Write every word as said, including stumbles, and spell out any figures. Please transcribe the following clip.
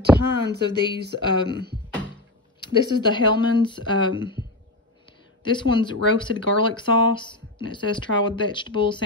Tons of these. Um, this is the Hellmann's. Um, this one's roasted garlic sauce, and it says try with vegetables.